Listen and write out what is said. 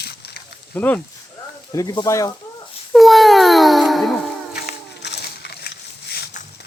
Ron, ron. Hinog yung papaya oh. Wow! Hindi mo.